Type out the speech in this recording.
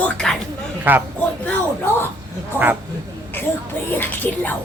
กัน ครับ คนเมาเนาะ ครับ ถึกไปกินเหล้า